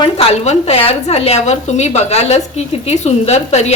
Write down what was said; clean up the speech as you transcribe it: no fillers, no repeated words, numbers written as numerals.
पण कालवण तयार झाल्यावर तुम्ही बघालच की किती सुंदर तरी.